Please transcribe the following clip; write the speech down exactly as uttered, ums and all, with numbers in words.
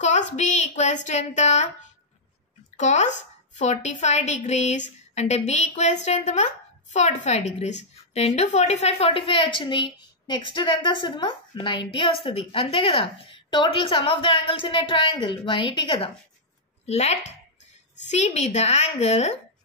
Cos B equals to ఎంత? Cos forty five degrees. అంటే B equals to ఎంతమా? Forty five degrees. రెండు forty five forty five వచ్చింది. Next ఎంత వస్తుందమ్మా? Ninety వస్తుంది, అంతే కదా? Total sum of the angles in a triangle one eighty కదా. Let C be the angle.